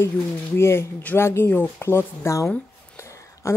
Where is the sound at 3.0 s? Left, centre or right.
Left.